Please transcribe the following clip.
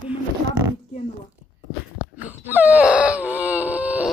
Мене жаба відкинула. Я тепер.